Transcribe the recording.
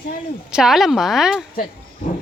చాలమ్మా.